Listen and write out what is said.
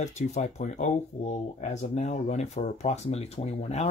To 5.0 will, as of now, run it for approximately 21 hours.